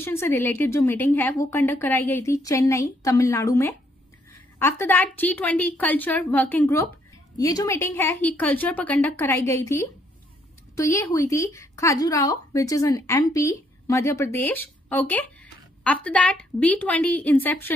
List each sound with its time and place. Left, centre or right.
0.0 s a woman's voice: centre